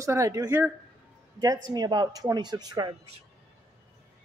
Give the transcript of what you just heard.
That I do here gets me about 20 subscribers.